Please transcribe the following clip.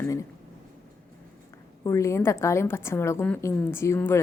ഉള്ളിയും തക്കാളിയും പച്ചമുളകും ഇഞ്ചിയും.